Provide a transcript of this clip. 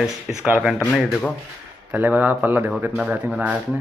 इस कारपेंटर ने, ये देखो पहले वाला पल्ला देखो कितना बेहतरीन बनाया इसने।